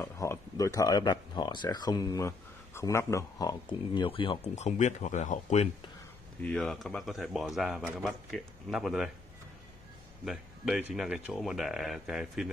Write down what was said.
Họ đội thợ lắp đặt họ sẽ không nắp đâu, họ cũng nhiều khi họ cũng không biết hoặc là họ quên. Thì các bác có thể bỏ ra và các bác nắp vào đây. Đây chính là cái chỗ mà để cái phin.